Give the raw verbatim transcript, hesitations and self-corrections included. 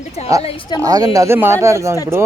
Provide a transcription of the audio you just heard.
చాలా ఇష్టం. ఆగండి, అదే మాట్లాడదాం ఇప్పుడు.